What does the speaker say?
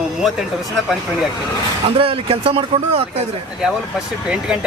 38 ವರ್ಷದಿಂದ ಪಾನಿಪುರಿ ಅಂಗಡಿ ಹಾಕ್ತೀವಿ. ಅಂದರೆ ಅಲ್ಲಿ ಕೆಲಸ ಮಾಡ್ಕೊಂಡು ಹಾಕ್ತಾ ಇದ್ರಿ? ಅಲ್ಲಿ ಯಾವಾಗಲೂ ಫಸ್ಟ್ ಶಿಫ್ಟ್ 8 ಗಂಟೆ.